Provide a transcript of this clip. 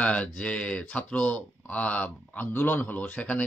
যে ছাত্র আন্দোলন হলো, সেখানে।